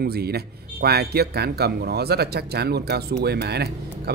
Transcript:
Gì này, qua kiếc cán cầm của nó rất là chắc chắn luôn, cao su êm ái này. Các